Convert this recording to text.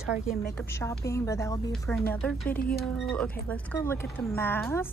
Target makeup shopping, but that will be for another video. Okay, let's go look at the mask.